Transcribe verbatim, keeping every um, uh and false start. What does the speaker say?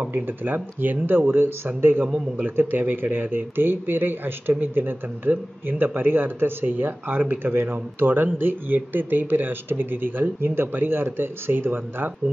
அப்படின்றதுல எந்த ஒரு சந்தேகமும் உங்களுக்கு தேவை கிடையாது. தேய்பிறை அஷ்டமி தினத்தன்று இந்த பரிகாரத்தை செய்ய ஆரம்பிக்க வேணும். தொடர்ந்து எட்டு தேய்பிறை அஷ்டமி திதிகள் இந்த பரிகாரத்தை செய்து வந்தா.